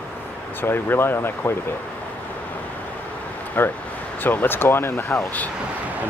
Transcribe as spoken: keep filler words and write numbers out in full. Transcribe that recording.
So I rely on that quite a bit. All right, so let's go on in the house. And